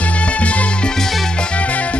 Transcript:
(no speech)